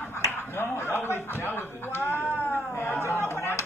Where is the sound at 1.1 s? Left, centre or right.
Left.